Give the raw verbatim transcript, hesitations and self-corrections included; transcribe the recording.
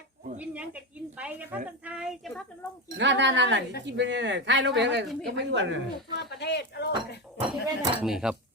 กินหยังก็กินไปจะพักกันไทยจะพักกันลงกิน นั่นนั่นนั่นกินไปเนี่ยท้ายลงไปเลยก็ไม่อ้วนเลย ทั่วประเทศโลก นี่ครับ